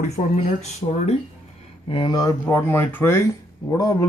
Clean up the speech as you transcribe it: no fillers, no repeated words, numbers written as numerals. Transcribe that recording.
45 minutes already, and I brought my tray. What I will